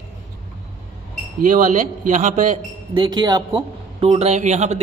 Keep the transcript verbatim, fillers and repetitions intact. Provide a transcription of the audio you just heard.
ये वाले यहाँ पे देखिए आपको टू ड्राइव यहाँ पे।